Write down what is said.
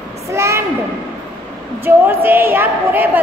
Slammed, जोर से या पूरे बल।